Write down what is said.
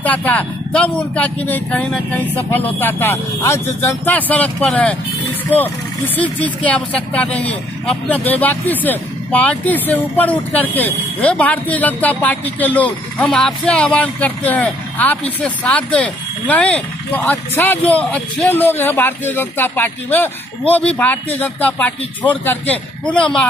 था, तब उनका कि नहीं कहीं ना कहीं सफल होता था। आज जनता सड़क पर है, इसको किसी चीज की आवश्यकता नहीं है। अपने बेबाकी से पार्टी से ऊपर उठ करके हे भारतीय जनता पार्टी के लोग, हम आपसे आह्वान करते हैं, आप इसे साथ दें, नहीं तो अच्छा जो अच्छे लोग हैं भारतीय जनता पार्टी में, वो भी भारतीय जनता पार्टी छोड़ करके पुनः।